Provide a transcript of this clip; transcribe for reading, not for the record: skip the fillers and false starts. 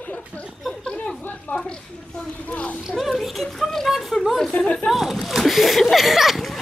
You know, whip marks from your hat. He keeps coming back for more. It's his fault.